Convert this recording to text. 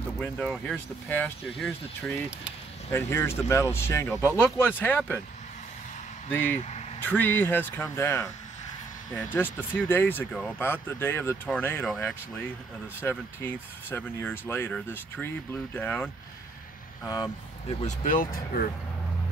The window, here's the pasture, here's the tree, and here's the metal shingle. But look what's happened. The tree has come down. And just a few days ago, about the day of the tornado, actually, the 17th, 7 years later, this tree blew down. It was built, or